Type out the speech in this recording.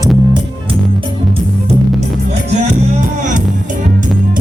จ้า